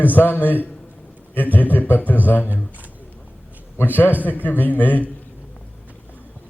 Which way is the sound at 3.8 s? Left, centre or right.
Left.